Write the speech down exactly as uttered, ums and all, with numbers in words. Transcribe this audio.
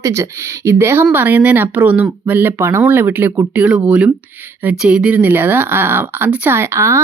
ഇദ്ദേഹം പറയുന്നതിനപ്പുറമൊന്നും വല്ല പണമുള്ള വീട്ടിലെ കുട്ടികൾ പോലും ചെയ്തിരുന്നില്ല. അത് അത് ആ.